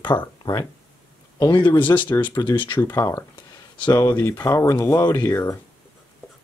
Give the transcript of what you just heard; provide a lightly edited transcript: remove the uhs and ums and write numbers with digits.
Part, right? Only the resistors produce true power. So the power in the load here